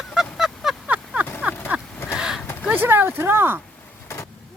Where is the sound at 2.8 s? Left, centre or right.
Right.